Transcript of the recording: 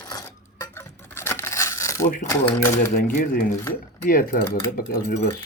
Boşluk olan yerlerden girdiğinizde diğer tarafta da, bak az önce burası.